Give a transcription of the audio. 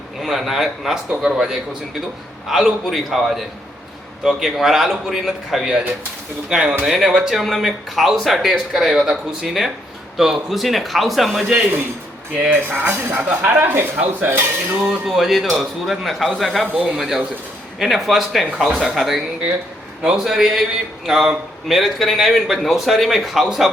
હમણાં નાસ્તો કરવા જાય. ખુશીને કીધું આલુપુરી ખાવા જાય, તો કે મારે આલુપુરી નથી ખાવી આજે. કીધું કાંઈ વાંધો નહીં. એને વચ્ચે હમણાં મેં ખાવસા ટેસ્ટ કરાવ્યા હતા ખુશીને, તો ખુશીને ખાવસા મજા આવી કે આશીષ, આ તો સારા છે ખાવસા. મેં કીધું તું હજી તો સુરતના ખાવસા ખા, બહુ મજા આવશે. એને ફર્સ્ટ ટાઈમ ખાવસા ખાધા, કેમ કે નવસારી આવી, મેરેજ કરીને આવીને પછી નવસારીમાં ખાવસા.